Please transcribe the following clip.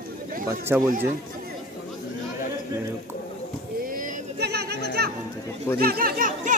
বাচ্চা বলছে। যাই হোক, ওখান থেকে প্রদীপ।